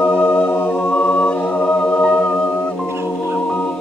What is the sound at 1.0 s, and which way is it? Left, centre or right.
A capella, centre.